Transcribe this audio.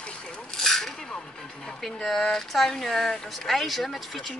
Ik heb in de tuin, dat is ijzer met vitamine.